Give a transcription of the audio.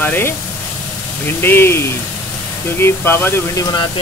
हमारे भिंडी, क्योंकि पापा जो भिंडी बनाते